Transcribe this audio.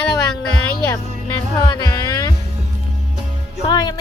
ระวังนะเหยียบนั้นพ่อนะ พ่อยังไม่